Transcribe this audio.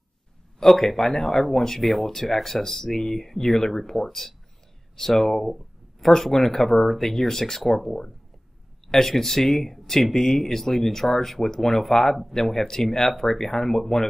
Okay, by now everyone should be able to access the yearly reports. So first we're going to cover the year 6 scoreboard. As you can see, Team B is leading the charge with 105. Then we have Team F right behind them with 106.